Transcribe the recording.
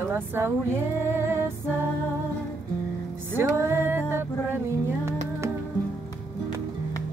Голоса у леса, все это про меня.